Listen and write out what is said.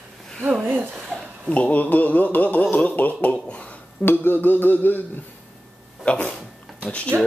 Oh man. Oh, that's